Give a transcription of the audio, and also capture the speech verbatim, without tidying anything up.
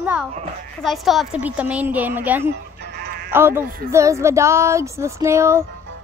No, because I still have to beat the main game again. Oh, the, there's the dogs, the snail.